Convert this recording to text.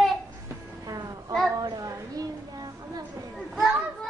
How old are you now? 11.